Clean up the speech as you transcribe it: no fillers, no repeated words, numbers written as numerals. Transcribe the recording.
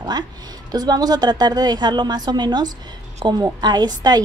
¿Va? Entonces vamos a tratar de dejarlo más o menos como a esta